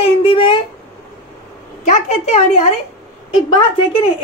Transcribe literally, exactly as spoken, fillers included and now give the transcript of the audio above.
हिंदी में? क्या कहते हैं? अरे अरे एक बात है कि नहीं?